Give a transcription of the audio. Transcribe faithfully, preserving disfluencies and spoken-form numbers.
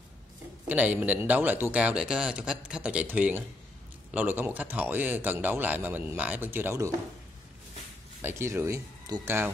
Cái này mình định đấu lại tua cao để cho khách khách nào chạy thuyền á. Lâu rồi có một khách hỏi cần đấu lại mà mình mãi vẫn chưa đấu được. Bảy ký rưỡi tua cao.